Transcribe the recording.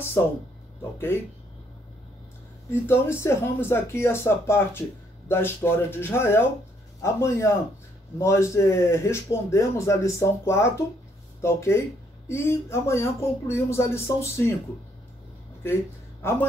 Tá ok? Então encerramos aqui essa parte da história de Israel. Amanhã nós respondemos a lição 4, tá ok? E amanhã concluímos a lição 5, ok? Amanhã.